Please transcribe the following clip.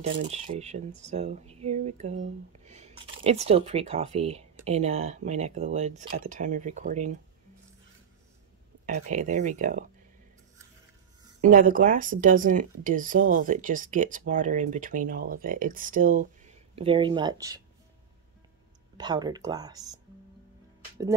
Demonstration. So here we go. It's still pre-coffee in my neck of the woods at the time of recording. Okay, there we go. Now the glass doesn't dissolve, it just gets water in between all of it. It's still very much powdered glass.